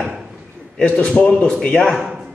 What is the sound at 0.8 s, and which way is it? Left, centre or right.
Speech, left.